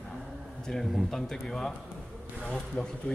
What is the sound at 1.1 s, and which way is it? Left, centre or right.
Speech, centre.